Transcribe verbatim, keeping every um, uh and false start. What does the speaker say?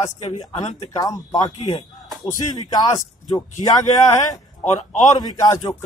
के भी अनंत काम बाकी है। उसी विकास जो किया गया है और और विकास जो।